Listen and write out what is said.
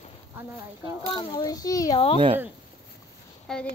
穴ないか。金柑美味しいよ。ね。食べて。